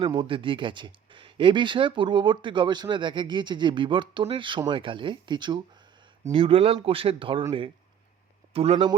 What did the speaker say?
মধ্যে দিয়ে গেছে। এ বিষয়ে পূর্ববর্তী গবেষণায় দেখা গিয়েছে যে বিবর্তনের সময়কালে কিছু নিউরোনাল কোষের ধরনের তুলনামূলক।